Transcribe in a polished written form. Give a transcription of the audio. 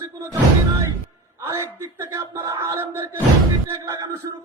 কোনো জঙ্গি নাই, আরেক দিক থেকে আপনারা আলেমদেরকে জঙ্গি ট্যাগ লাগানো শুরু।